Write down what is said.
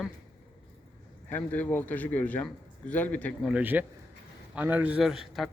Hem de voltajı göreceğim. Güzel bir teknoloji. Analizör tak.